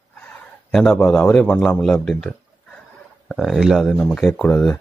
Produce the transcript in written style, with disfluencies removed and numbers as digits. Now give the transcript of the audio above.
ஏண்டாப்பா அது அவரே பண்ணலாம்ல அப்படின்ட்டு. இல்லை அது நம்ம கேட்கக்கூடாது.